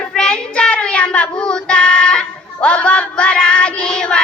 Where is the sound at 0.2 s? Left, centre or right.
Centre.